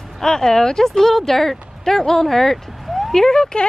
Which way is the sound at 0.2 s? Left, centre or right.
Centre.